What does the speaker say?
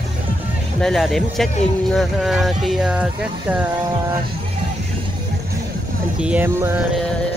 Đây là điểm check-in khi các anh chị em.